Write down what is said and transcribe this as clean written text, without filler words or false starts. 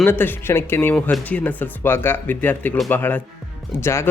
ಉನ್ನತ ಶಿಕ್ಷಣಕ್ಕೆ ನೀವು ಅರ್ಜಿಯನ್ನು ಸಲ್ಲಿಸುವಾಗ ವಿದ್ಯಾರ್ಥಿಗಳು ಬಹಳ.